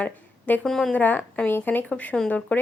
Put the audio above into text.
দেখুন বন্ধুরা, আমি এখানে খুব সুন্দর করে।